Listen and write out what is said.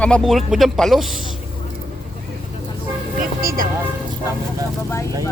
Mabulot mo dyan, palos. 50 daw.